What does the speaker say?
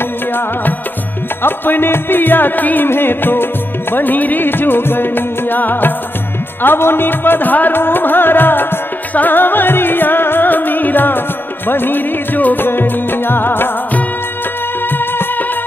अपने पिया की मैं तो बनी रे जोगनिया। आवो नी पधारो मारा सांवरिया, मीरा बनी रे जोगनिया।